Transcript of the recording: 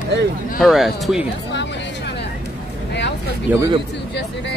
Her ass tweaking. That's why I went in trying to. Hey, I was supposed to be doing YouTube yesterday.